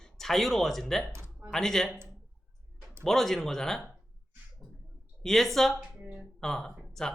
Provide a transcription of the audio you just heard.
자유로워진대? 아니지? 멀어지는 거잖아. 이해했어? 예. 자.